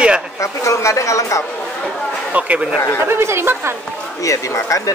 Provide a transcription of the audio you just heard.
Iya. Tapi kalau nggak ada nggak lengkap. Oke, benar juga. Tapi bisa dimakan. Iya, dimakan dan.